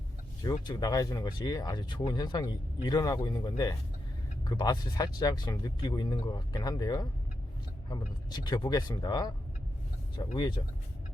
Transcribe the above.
쭉쭉 나가주는 것이 아주 좋은 현상이 일어나고 있는 건데 그 맛을 살짝 지금 느끼고 있는 것 같긴 한데요. 한번 지켜보겠습니다. 자, 우회전.